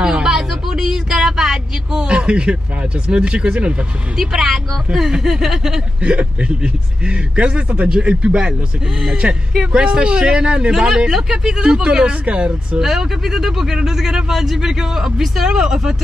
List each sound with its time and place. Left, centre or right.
0.0 s a sound: centre
2.0 s a man's voice: right
4.2 s speech: centre
6.1 s a man's voice: right
10.7 s a man's voice: centre; by 12.5 s right
12.7 s speech: centre